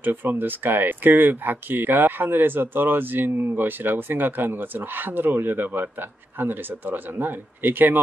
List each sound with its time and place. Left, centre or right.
0.0 s speech: right